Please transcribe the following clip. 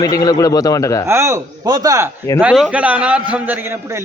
మీటింగ్లో కూడా పోతామంటగా. పోతా. ఎందుకు? కానీ ఇక్కడ అనార్థం జరిగినప్పుడు.